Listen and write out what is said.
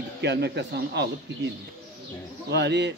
Gidip gelmekte sana alıp gideyim. Var.